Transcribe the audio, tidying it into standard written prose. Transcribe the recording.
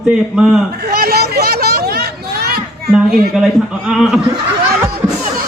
เจ็บมาก ทัวร์ลงทัวร์ลง นางเอกอะไรทะอ้าว